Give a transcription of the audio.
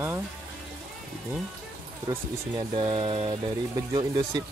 Ini. Terus di sini ada dari Bejo Indosip.